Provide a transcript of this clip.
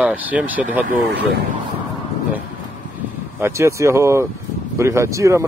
70 гадоў уже. Отец яго бригадиром.